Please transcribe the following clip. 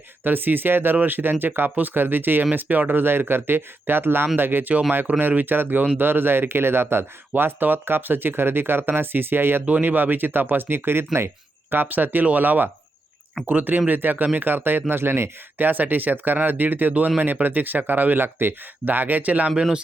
तर CCI दरवर्षी त्यांचे कापूस खरेदीचे MSP order जाहीर करते. त्यात लांब धाग्याचे व मायक्रोनेर विचारात घेऊन दर जाहीर केले जातात. वास्तवात कापसाची खरेदी करताना CCI या दोन्ही बाबीची तपासणी करीत नाही. कापसातील ओलावा कृत्रिमरित्या कमी करता येत नसल्याने त्यासाठी शेतकऱ्यांना 1.5 ते 2 महिने प्रतीक्षा करावी लागते. धाग्याचे लांबीनुसार.